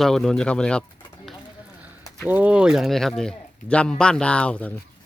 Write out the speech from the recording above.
ซอยอุดหนุนอยู่ครับวันนี้ครับ โอ้อย่างนี้ครับนี่ยำบ้านดาวตอน